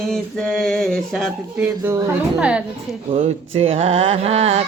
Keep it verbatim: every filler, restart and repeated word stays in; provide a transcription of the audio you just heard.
নিচে সাতটি দুর্গ করছে হা হা।